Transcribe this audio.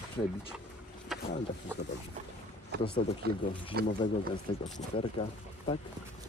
Przebić, ale tak wszystko dobrze. Dostał takiego zimowego, gęstego futerka, tak.